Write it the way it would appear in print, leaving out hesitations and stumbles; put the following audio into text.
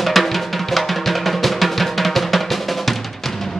(no speech)